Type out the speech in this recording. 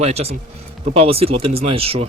Буває, часом пропало світло, ти не знаєш, що.